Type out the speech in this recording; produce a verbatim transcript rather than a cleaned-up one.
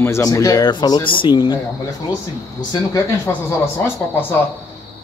Mas a mulher Você quer- você falou que sim, né? É, a mulher falou sim. Você não quer que a gente faça as orações para passar?